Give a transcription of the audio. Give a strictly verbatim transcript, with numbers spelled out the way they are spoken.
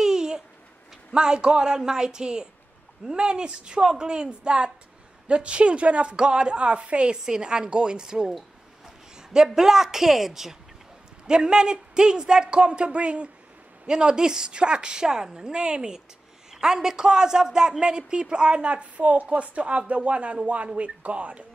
My God Almighty, many strugglings that the children of God are facing and going through. The blockage, the many things that come to bring, you know, distraction, name it. And because of that, many people are not focused to have the one-on-one with God.